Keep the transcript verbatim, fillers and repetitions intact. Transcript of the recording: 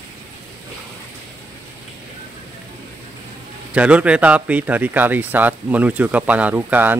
Jalur kereta api dari Kalisat menuju ke Panarukan.